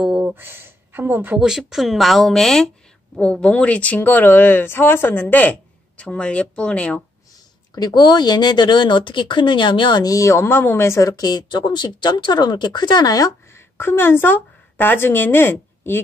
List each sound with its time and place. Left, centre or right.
0.0 s a sound: centre
0.3 s speech: right
1.4 s speech: centre
7.7 s speech: left
10.0 s speech: left
11.1 s speech: left
13.5 s a woman's voice: left